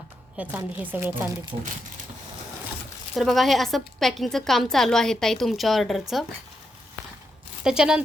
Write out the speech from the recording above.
ह्या चांदी, हे सगळं चांदीचं. हो. तर बघा, हे असं पॅकिंगचं काम चालू आहे ताई तुमच्या ऑर्डरचं. त्याच्यानंतर.